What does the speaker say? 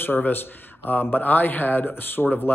Service, but I had sort of left.